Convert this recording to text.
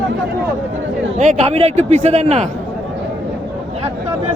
এই গাভীটা একটু পিছে দেন না।